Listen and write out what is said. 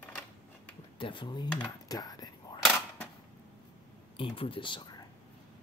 We're definitely not God anymore. Aim for this sucker.